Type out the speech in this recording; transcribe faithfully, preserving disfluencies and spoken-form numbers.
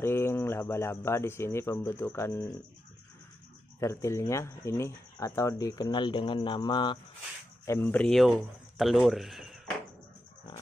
Laba-laba di sini pembentukan fertilnya ini atau dikenal dengan nama embrio telur.